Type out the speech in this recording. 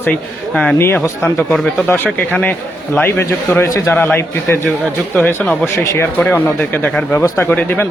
নিয়ে হস্তান্তর করবে। তো দর্শক, এখানে লাইভে যুক্ত রয়েছে, যারা লাইভটিতে যুক্ত হয়েছেন অবশ্যই শেয়ার করে অন্যদেরকে দেখার ব্যবস্থা করে দিবেন।